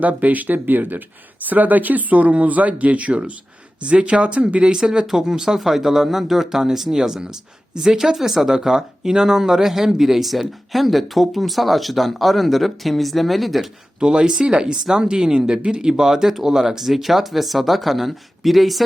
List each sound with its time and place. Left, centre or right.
0.2 s speech: right
2.3 s speech: right
4.8 s speech: right; by 13.7 s centre
14.0 s speech: right; by 18.9 s centre